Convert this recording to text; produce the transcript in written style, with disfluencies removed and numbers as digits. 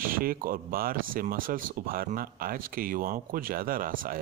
Shake और बार से muscles उभारना आज के युवाओं को ज्यादा रास आया।